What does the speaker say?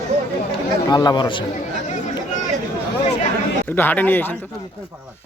আল্লাহ ভরসা। একটু হাটে নিয়ে এসেন তো।